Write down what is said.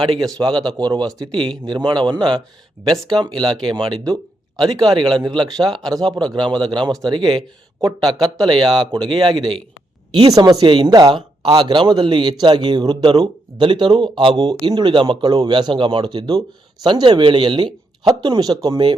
ನಾಡಿಗೆ ಸ್ವಾಗತ ಕೋರುವ ಸ್ಥಿತಿ ನಿರ್ಮಾಣವನ್ನು ಬೆಸ್ಕಾಂ ಇಲಾಖೆ ಮಾಡಿದ್ದು, ಅಧಿಕಾರಿಗಳ ನಿರ್ಲಕ್ಷ್ಯ ಅರಸಾಪುರ ಗ್ರಾಮದ ಗ್ರಾಮಸ್ಥರಿಗೆ ಕೊಟ್ಟ ಕತ್ತಲೆಯ ಕೊಡುಗೆಯಾಗಿದೆ. ಈ ಸಮಸ್ಯೆಯಿಂದ ಆ ಗ್ರಾಮದಲ್ಲಿ ಹೆಚ್ಚಾಗಿ ವೃದ್ಧರು, ದಲಿತರು ಹಾಗೂ ಹಿಂದುಳಿದ ಮಕ್ಕಳು ವ್ಯಾಸಂಗ ಮಾಡುತ್ತಿದ್ದು, ಸಂಜೆ ವೇಳೆಯಲ್ಲಿ 10 ನಿಮಿಷಕ್ಕೊಮ್ಮೆ.